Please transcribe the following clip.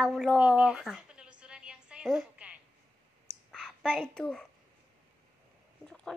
Allah. Penelusuran yang saya temukan. Apa itu? Itu kan.